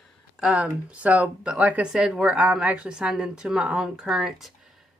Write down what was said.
But like I said, where I'm actually signed into my own current